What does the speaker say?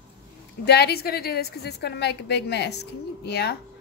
Daddy's going to do this because it's going to make a big mess. Can you? Yeah.